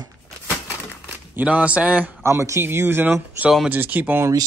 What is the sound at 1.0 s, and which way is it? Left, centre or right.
Speech, centre.